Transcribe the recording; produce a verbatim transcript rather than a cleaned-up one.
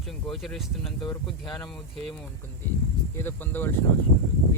గోచరిస్తున్నంత వరకు ధ్యానము ధ్యేయము ఉంటుంది, ఏదో పొందవలసిన అవసరం లేదు.